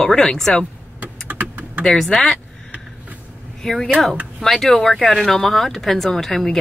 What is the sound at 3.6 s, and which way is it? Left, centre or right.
Speech, centre.